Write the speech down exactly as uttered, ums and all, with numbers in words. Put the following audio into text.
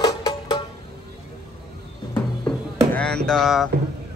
And uh,